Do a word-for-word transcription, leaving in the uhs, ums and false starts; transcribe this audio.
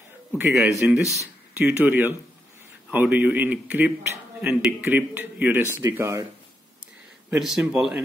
Okay guys, in this tutorial, how do you encrypt and decrypt your S D card? Very simple. And